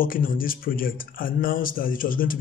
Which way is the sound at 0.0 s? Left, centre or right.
Left.